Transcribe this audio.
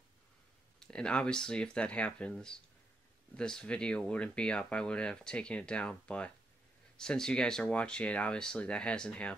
And obviously if that happens, this video wouldn't be up. I would have taken it down, but since you guys are watching it, obviously that hasn't happened.